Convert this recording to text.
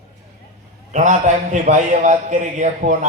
ઘણા ટાઈમથી ભાઈએ વાત કરી કે 108.